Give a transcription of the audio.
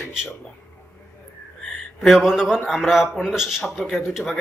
ইনশাআল্লাহ। প্রিয় বন্ধুগণ, আমরা 1500 শব্দকে দুটি ভাগে।